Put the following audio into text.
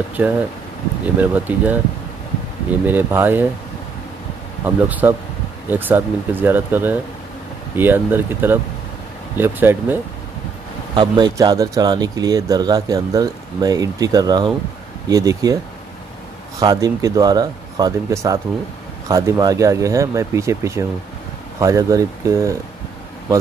बच्चा है, ये मेरा भतीजा है, ये मेरे भाई है। हम लोग सब एक साथ मिलकर ज़ियारत कर रहे हैं। ये अंदर की तरफ लेफ़्ट साइड में। अब मैं चादर चढ़ाने के लिए दरगाह के अंदर मैं एंट्री कर रहा हूँ। ये देखिए, खादिम के द्वारा, खादिम के साथ हूँ। खादिम आगे आगे है, मैं पीछे पीछे हूँ। ख्वाजा गरीब के।